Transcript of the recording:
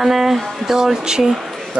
Dolci.